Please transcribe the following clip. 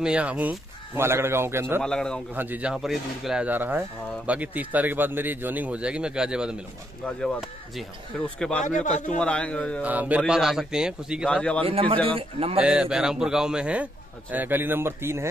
मैं यहाँ हूँ मालागढ़ गांव के अंदर। मालागढ़ गांव के। हाँ जी, जहाँ पर ये दूध पिलाया जा रहा है। बाकी 30 तारीख के बाद मेरी ज्वाइनिंग हो जाएगी, मैं गाजियाबाद मिलूंगा। गाजियाबाद। जी हाँ। फिर उसके बाद में जो कस्टमर आएंगे मेरे पास आ सकते हैं खुशी के साथ। गाजियाबाद में किस जगह? बहरामपुर गांव में है। अच्छा। गली नंबर 3 है।